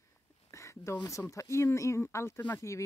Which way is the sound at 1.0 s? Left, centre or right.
Left.